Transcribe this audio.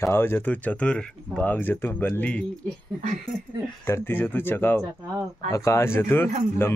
छाव जतु चतुर, बाघ जतु बल्ली, धरती जतु चकाव, आकाश जतु।